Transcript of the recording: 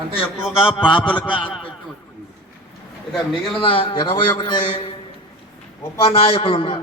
అంటే ఎక్కువగా పాపలకు ఆధిపత్యం వచ్చింది. ఇక మిగిలిన 21 ఉపనాయకులు ఉన్నారు.